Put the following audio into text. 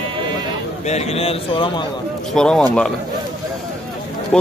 Bergini hali so'ramanlar. So'ramanlar.